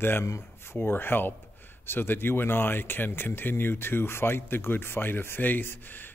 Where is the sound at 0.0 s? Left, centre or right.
Left.